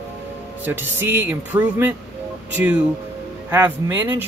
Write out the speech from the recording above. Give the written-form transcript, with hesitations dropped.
So to see improvement, to have management.